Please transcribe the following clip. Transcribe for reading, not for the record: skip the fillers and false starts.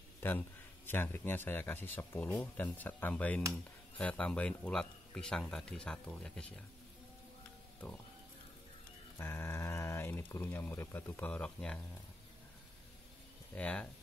Dan jangkriknya saya kasih 10 dan saya tambahin ulat pisang tadi satu ya guys ya. Tuh. Nah, ini burungnya murai batu boroknya ya.